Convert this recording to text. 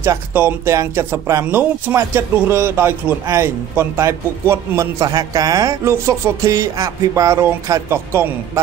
ចាស់ខ្ទមទាំង75នោះស្ម័គ្រចិត្តរុះរើដោយខ្លួនឯង ប៉ុន្តែពួកគាត់មិនសហការ។ លោកសុកសុធី អភិបាលរងខេត្តកោះកុង។